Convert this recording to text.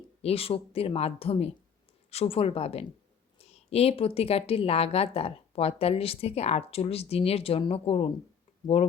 এই শক্তির মাধ্যমে সুফল পাবেন। এই প্রতিকারটি লাগাতার 45 থেকে 48 দিনের জন্য করুন। বড়।